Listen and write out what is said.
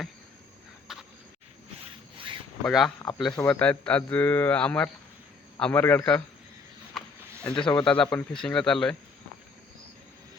बघा, आपल्यासोबत आहेत आज अमर अमर गडखळ यांच्यासोबत आज आपण फिशिंगला चाललो आहे.